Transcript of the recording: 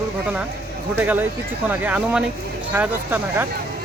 দুর্ঘটনা ঘটে গেল এই কিছুক্ষণ আগে, আনুমানিক 10:30 নাগাদ।